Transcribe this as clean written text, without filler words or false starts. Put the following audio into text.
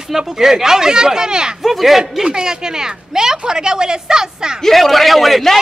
Snap kɔrɔkɛ, aw ye jɔn ye? Vous, vous êtes qui? I ka kɛnɛya. Mais e kɔrɔkɛ wele sisan sisan. I kɔrɔkɛ wele.